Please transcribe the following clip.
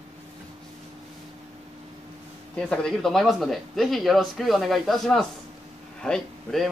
検索できると思いますので、ぜひよろしくお願いいたします。はい、フレーム。